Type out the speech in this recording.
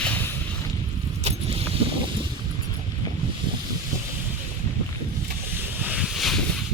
(no speech)